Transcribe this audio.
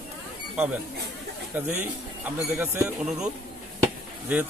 পাবেন। কাজেই আপনাদের কাছে অনুরোধ, যেহেতু।